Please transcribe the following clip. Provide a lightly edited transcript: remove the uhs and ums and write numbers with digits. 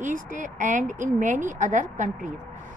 East and in many other countries.